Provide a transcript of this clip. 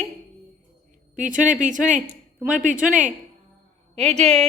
পিছনে পিছনে, তোমার পিছনে, এই যে।